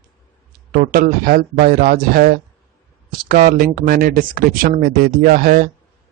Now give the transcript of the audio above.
Total help bye राज है, उसका link मैंने डिस्क्रिप्शन में दे दिया है।